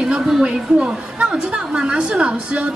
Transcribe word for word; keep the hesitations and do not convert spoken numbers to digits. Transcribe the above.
都不为过。那我知道妈妈是老师哦。